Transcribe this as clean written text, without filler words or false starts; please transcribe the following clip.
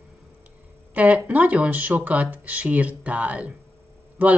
Te nagyon sokat sírtál.